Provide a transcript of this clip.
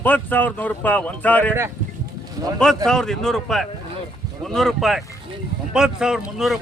9100 ರೂಪಾಯಿ, 1000, 9200 ರೂಪಾಯಿ, 300 ರೂಪಾಯಿ, 9300.